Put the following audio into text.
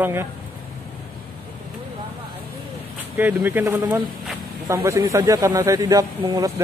Ya. Oke, demikian teman-teman. Sampai sini saja karena saya tidak mengulas.